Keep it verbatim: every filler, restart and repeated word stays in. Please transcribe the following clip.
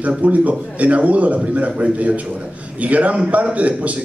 Público en agudo las primeras cuarenta y ocho horas. Y gran parte después se